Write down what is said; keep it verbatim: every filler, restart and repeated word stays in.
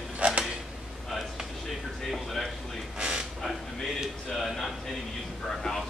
I made. Uh, it's just a shaker table that actually, I, I made it uh, not intending to use it for our house.